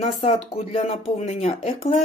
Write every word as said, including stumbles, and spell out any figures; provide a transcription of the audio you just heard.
Насадку для наповнення еклеру.